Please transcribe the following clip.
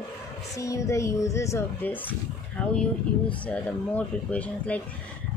See you the uses of this, how you use the more prepositions like.